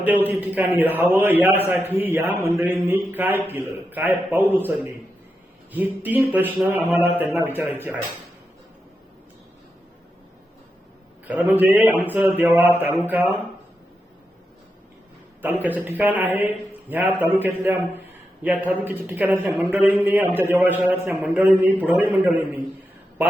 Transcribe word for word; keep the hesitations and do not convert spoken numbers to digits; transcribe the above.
मध्यवर्ती ठिकाणी राहावं यासाठी या मंडळींनी काय केलं, काय पाऊल उचलले, ही तीन प्रश्न आम्हाला त्यांना विचारायचे आहेत. खरं म्हणजे आमचं देवळा तालुका तालुक्याचं ठिकाण आहे. ह्या तालुक्यातल्या या तालुक्याच्या ठिकाणातल्या मंडळींनी, आमच्या देवळा शहरातल्या मंडळींनी, पुढारी मंडळींनी.